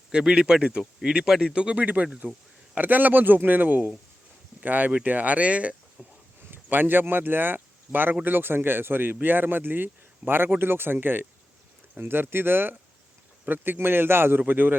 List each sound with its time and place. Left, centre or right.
0.1 s speech: centre
2.7 s a man's voice: right
6.0 s a sound: right
6.4 s a man's voice: right